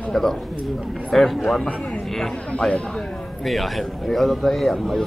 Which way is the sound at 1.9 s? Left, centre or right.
Centre.